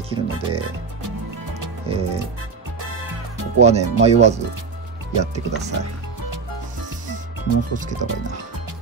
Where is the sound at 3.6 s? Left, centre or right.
Centre.